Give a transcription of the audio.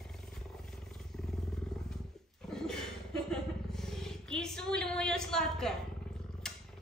Кисуля моя сладкая.